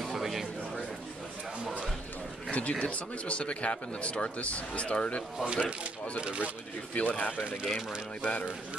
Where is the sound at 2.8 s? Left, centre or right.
Left.